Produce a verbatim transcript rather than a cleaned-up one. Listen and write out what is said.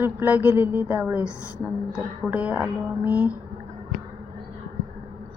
ट्रिपला गेलेली त्यावेळेस. नंतर पुढे आलो आम्ही.